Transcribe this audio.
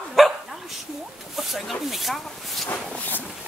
Lâche-moi, 3 secondes d'écart.